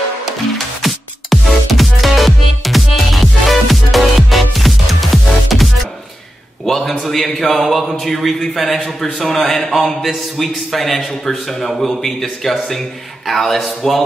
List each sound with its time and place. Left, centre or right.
0.8 s music: centre
6.6 s a sound: centre
7.9 s speech: centre
8.2 s a man's voice: centre
8.7 s a man's voice: centre